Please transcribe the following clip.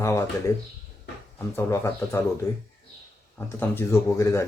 वाजलेले आहेत. आमचा व्लॉग आत्ता चालू होतोय. आत्ताच आमची झोप वगैरे झाली.